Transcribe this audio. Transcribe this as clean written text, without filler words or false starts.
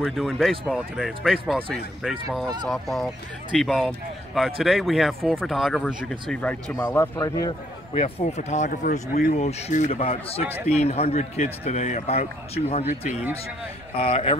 We're doing baseball today. It's baseball season. Baseball, softball, T-ball. Today we have four photographers. You can see right to my left right here. We have four photographers. We will shoot about 1,600 kids today, about 200 teams.